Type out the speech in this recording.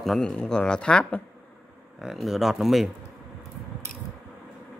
Nó gọi là tháp đó. Đấy, nửa đọt nó mềm.